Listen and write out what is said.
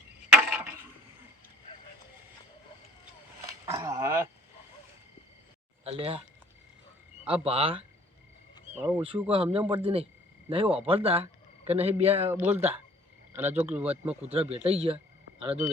હા. અલ્યા, આ ભા મારું ઓછું કોઈ સમજણ પડતી નહીં, નહીં વાપરતા કે નહીં બે બોલતા. અને જો વચમાં કૂતરા ભેટાઈ ગયા અને જો.